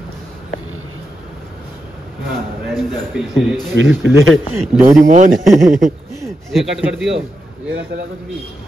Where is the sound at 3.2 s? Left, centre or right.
Centre.